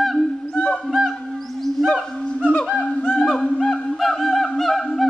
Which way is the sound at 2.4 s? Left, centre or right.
Left.